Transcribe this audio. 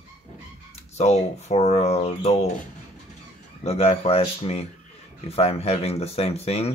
So for the guy who asked me if I'm having the same thing.